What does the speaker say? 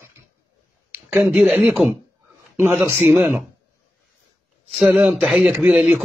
كندير عليكم نهضر سيمانه. سلام، تحية كبيرة لكم.